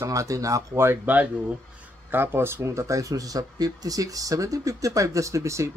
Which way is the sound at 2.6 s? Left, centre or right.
Right.